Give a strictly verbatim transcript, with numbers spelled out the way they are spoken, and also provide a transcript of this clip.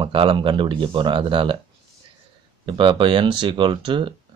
காலம் கண்டுபிடிக்க போகிறோம். அதனால் இப்போ அப்போ n equal to.